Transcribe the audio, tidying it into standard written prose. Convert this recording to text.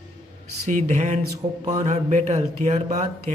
She then opened her battle. ત્યારબાદ.